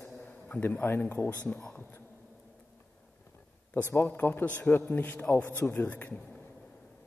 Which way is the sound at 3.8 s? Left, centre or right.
Left.